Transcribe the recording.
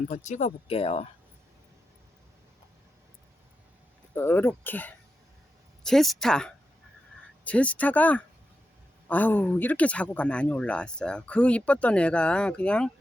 한번 찍어 볼게요. 이렇게 제스타가 아우 이렇게 자구가 많이 올라왔어요. 그 이뻤던 애가 그냥.